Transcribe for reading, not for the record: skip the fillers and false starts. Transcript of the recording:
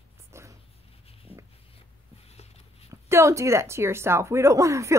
Don't do that to yourself. We don't want to feel